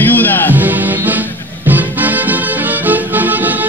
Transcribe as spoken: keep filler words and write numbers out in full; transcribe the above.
Ayuda.